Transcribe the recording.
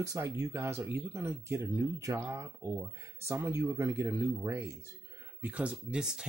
Looks like you guys are either going to get a new job or some of you are going to get a new raise, because this